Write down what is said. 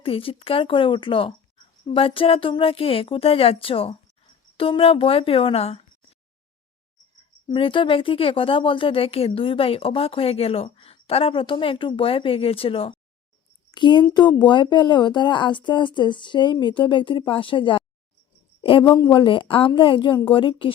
চিৎকার করে উঠল, বাচ্চারা, তোমরা কে? কোথায় যাচ্ছ? তোমরা ভয় পেও না। মৃত ব্যক্তিকে কথা বলতে দেখে দুই ভাই অবাক হয়ে গেল। তারা প্রথমে একটু ভয় পেয়ে গেছিল, কিন্তু ভয় পেলেও তারা আস্তে আস্তে সেই মৃত ব্যক্তির পাশে যায় এবং বলে, আমরা একজন গরিব।